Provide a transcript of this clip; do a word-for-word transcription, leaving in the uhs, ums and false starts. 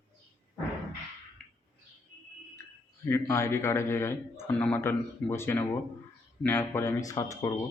ID কার্ডের জায়গায় phone নাম্বারটা বসিয়ে নেব। নেওয়ার পরে আমি সার্চ করব।